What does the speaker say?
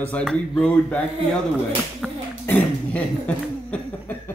Side. We rode back the other way.